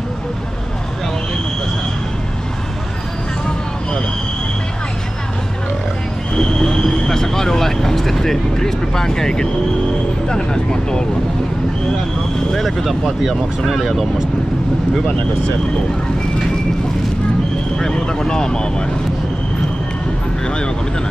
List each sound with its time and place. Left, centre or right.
6.3 s vehicle: centre
10.2 s speech: centre
12.5 s speech: centre
17.7 s speech: centre
20.4 s speech: left